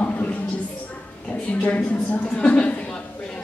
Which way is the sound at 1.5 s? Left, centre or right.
Left.